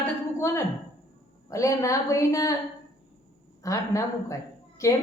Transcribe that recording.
8 જ મૂકવાના ને? અલે ના ભાઈ ના, 8 ના મુકાય. કેમ?